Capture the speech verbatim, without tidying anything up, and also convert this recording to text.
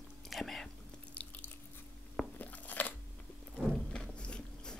Yemeğe.